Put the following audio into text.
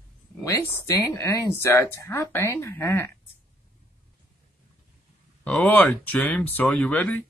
Winston is the top and hat. Alright, James, are you ready?